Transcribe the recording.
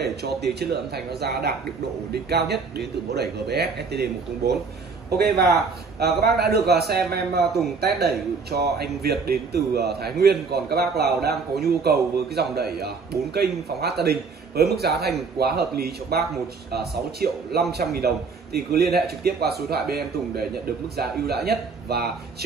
Để cho tiếng chất lượng âm thanh nó ra đạt được độ ổn định cao nhất đến từ mẫu đẩy GBS STD 104. Ok, và các bác đã được xem em Tùng test đẩy cho anh Việt đến từ Thái Nguyên. Còn các bác nào đang có nhu cầu với cái dòng đẩy 4 kênh phòng hát gia đình với mức giá thành quá hợp lý cho bác 6.500.000 đồng thì cứ liên hệ trực tiếp qua số điện thoại bên em Tùng để nhận được mức giá ưu đãi nhất và.